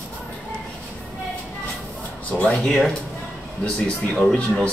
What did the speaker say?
So right here, this is the original